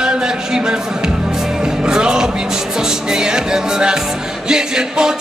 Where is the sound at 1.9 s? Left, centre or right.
Centre.